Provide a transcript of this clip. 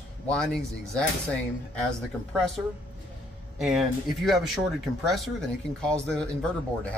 Winding's the exact same as the compressor. And if you have a shorted compressor, then it can cause the inverter board to